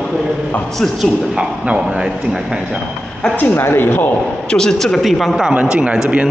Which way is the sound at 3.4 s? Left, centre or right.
Left.